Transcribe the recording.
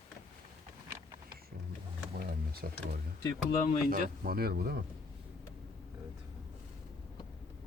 Şu an bayağı bir mesafe var ya. Şey kullanmayınca. Ya, manuel bu değil mi? Evet.